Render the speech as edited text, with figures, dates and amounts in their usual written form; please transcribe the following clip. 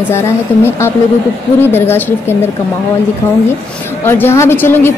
नज़ारा है। तो मैं आप लोगों को पूरी दरगाह शरीफ के अंदर का माहौल दिखाऊंगी और जहाँ भी चलूँगी।